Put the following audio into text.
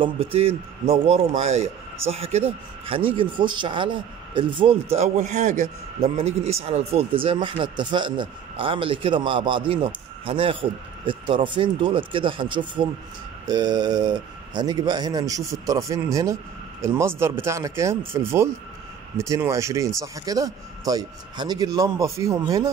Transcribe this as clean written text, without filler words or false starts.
اللمبتين نوروا معايا، صح كده؟ هنيجي نخش على الفولت. أول حاجة لما نيجي نقيس على الفولت زي ما إحنا اتفقنا عملي كده مع بعضينا، هناخد الطرفين دولت كده هنشوفهم. هنيجي بقى هنا نشوف الطرفين هنا، المصدر بتاعنا كام في الفولت؟ 220، صح كده؟ طيب هنيجي اللمبة فيهم هنا.